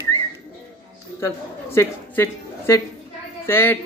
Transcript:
चल, sit sit sit sit.